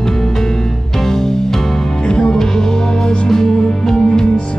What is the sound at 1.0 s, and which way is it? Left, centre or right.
Music, centre.